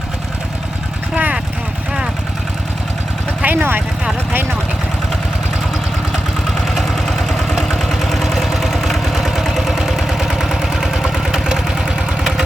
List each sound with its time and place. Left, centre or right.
1.1 s vehicle: right
3.4 s speech: right
6.7 s engine: centre